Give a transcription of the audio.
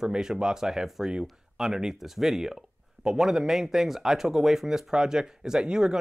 Information box I have for you underneath this video. But one of the main things I took away from this project is that you are going